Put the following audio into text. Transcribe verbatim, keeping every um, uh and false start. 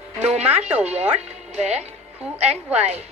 No matter what, Where, who and why.